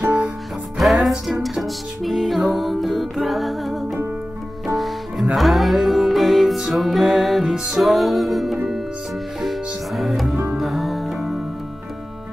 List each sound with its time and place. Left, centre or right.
0.0 s music: centre
0.7 s music: centre